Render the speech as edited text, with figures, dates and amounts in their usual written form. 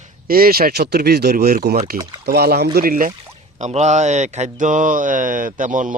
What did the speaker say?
এই 60-70 পিস ধরবো এরকম আর কি। তবে আলহামদুলিল্লাহ আমরা খাদ্য তেমন।